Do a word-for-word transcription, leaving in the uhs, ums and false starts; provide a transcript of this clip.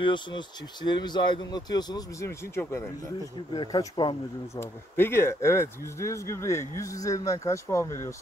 Çiftçilerimizi aydınlatıyorsunuz. Bizim için çok önemli. yüzde yüz gübreye kaç puan veriyorsunuz abi? Peki evet, yüzde yüz gübreye yüz üzerinden kaç puan veriyorsunuz?